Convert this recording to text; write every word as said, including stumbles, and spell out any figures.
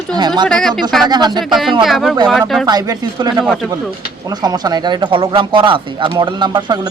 হ্যাঁ, মাত্র চোদ্দশো টাকা, আপনি পাঁচ চোদ্দশো টাকা, hundred percent বছর গ্যারান্টি, আবার waterproof এবং আপনার water five years use করলে এটা মানে পসিবল, waterproof। কোনো সমস্যা নাই। এটা এটা হলোগ্রাম করা আছে আর মডেল নাম্বার সহ এগুলো।